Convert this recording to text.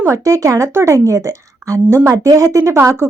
ഒറ്റയ്ക്കാണ് തുടങ്ങിയത്. അന്നും അദ്ദേഹത്തിന്റെ വാക്കുകൾ.